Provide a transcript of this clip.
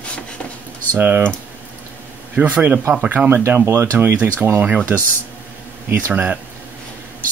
So feel free to pop a comment down below, tell me what you think's going on here with this Ethernet.